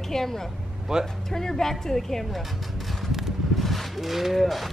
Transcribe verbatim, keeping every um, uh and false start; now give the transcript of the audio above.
Camera. What? Turn your back to the camera. Yeah.